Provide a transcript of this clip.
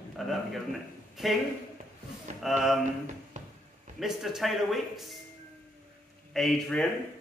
That'd be good, wouldn't it? King, Mr. Taylor Weeks, Adrian.